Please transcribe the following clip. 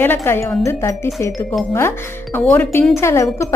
ஏலக்காயை வந்து தட்டி சேர்த்துக்கோங்க. ஒரு பிஞ்ச அளவுக்கு.